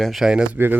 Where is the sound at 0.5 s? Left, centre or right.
Right.